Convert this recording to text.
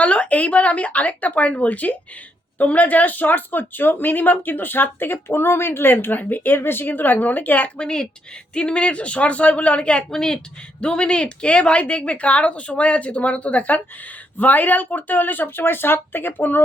চলো এইবার আমি আরেকটা পয়েন্ট বলছি, তোমরা যারা শর্টস করছো মিনিমাম কিন্তু 7 থেকে 15 মিনিট লেন্থ রাখবে, এর বেশি কিন্তু রাখবে না। অনেকে 1 minute 3 minute shorts হয় বলে অনেকে 1 মিনিট 2 মিনিট, কে ভাই দেখবে, কারও তো সময় আছে তোমারও তো দেখার। ভাইরাল করতে হলে সবসময় 7 থেকে 15।